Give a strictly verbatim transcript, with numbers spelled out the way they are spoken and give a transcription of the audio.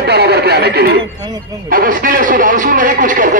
बराबर पे आने के लिए। अब उसके लिए सुधांशु नहीं कुछ कर सकते।